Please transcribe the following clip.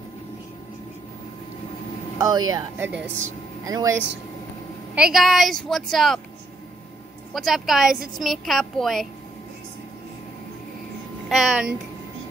Oh yeah, it is. Anyways, hey guys, what's up? What's up, guys? It's me, Catboy. And